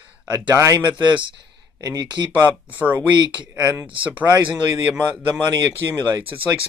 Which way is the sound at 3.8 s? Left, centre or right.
Centre.